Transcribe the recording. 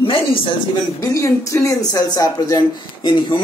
Many cells, even billion, trillion cells are present in human.